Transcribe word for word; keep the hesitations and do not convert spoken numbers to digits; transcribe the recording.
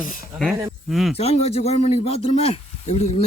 ம். சாங் வச்சு குழம்பு இன்னைக்கு பாத்துருமே எப்படி இருக்குன்னு.